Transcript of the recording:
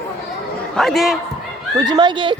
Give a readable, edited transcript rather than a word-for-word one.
Hadi. Hücuma geç.